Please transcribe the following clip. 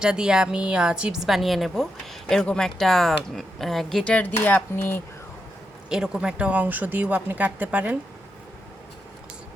এটা দিয়ে আমি চিপস বানিয়ে নেব। এরকম একটা গেটার দিয়ে আপনি এরকম একটা অংশ দিয়েও আপনি কাটতে পারেন।